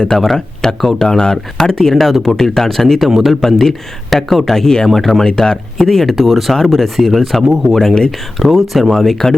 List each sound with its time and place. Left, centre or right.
0.1 s speech: centre
1.0 s speech: centre
1.9 s speech: centre
7.8 s speech: centre
8.4 s speech: centre